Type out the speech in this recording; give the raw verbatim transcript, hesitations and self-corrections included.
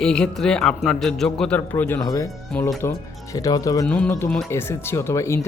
এই ক্ষেত্রে আপনার যে যোগ্যতার প্রয়োজন হবে মূলত সেটা হতে হবে ন্যূনতম এসএসসি অথবা ইন্টার।